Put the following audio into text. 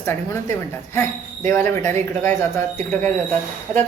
आणि म्हणून ते म्हणतात, हॅ, देवाला भेटायला इकडं काय जातात, तिकडं काय जातात. आता.